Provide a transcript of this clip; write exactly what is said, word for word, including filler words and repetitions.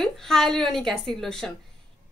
Hyaluronic acid lotion.